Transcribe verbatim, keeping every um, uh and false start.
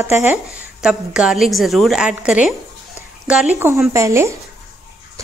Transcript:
आता है तब गार्लिक ज़रूर ऐड करें। गार्लिक को हम पहले।